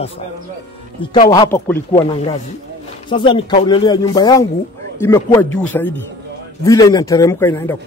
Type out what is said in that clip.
Sasa ikawa hapa kulikuwa na ngazi. Sasa nikaonelea nyumba yangu imekuwa juu zaidi, vile inateremka inaenda.